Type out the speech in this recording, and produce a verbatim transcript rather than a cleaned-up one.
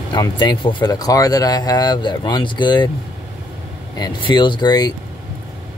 I'm thankful for the car that I have that runs good and feels great.